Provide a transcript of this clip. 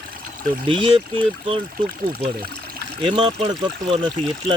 તો ડીએપી પણ ટૂંકું પડે, એમાં પણ તત્વ નથી એટલા.